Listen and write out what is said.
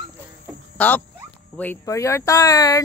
Up. Wait for your turn.